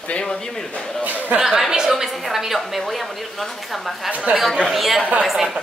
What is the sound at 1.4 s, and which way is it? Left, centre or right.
Speech, centre.